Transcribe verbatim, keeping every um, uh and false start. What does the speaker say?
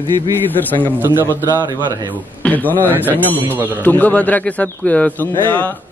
नदी भी इधर संगम। तुंगभद्रा रिवर है वो। ये दोनों संगम। तुंगभद्रा के साथ। तुंगा।